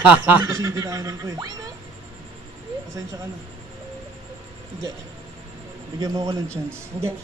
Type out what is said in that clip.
Kasi yung dinaanan ko eh. Pasensya ka na. Hindi. Bigyan mo ako ng chance. Hindi.